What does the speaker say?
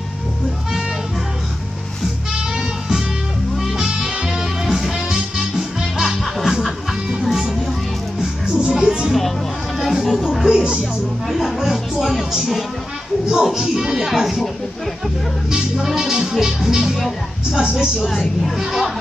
自从彼阵，咱两个分开的时阵，你若我要转一圈，较有气氛的拜托。彼阵咱两个分开，这摆是欲相见。